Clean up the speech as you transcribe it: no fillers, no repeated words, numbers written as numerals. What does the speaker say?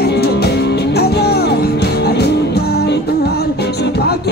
Ano? Lupang uhaw sa.